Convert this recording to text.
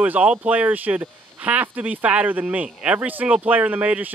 Is all players should have to be fatter than me. Every single player in the major should